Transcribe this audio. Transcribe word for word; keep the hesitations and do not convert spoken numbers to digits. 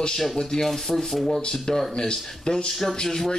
Fellowship with the unfruitful works of darkness. Those scriptures right